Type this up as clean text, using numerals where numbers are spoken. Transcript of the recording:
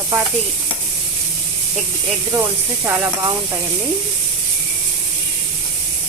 Chapati egg rolls చాలా బాగుంటాయండి.